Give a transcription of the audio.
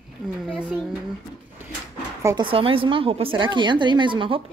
Assim. Falta só mais uma roupa. Será que entra aí mais uma roupa?